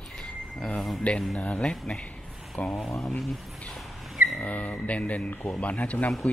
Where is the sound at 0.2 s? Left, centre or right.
Centre.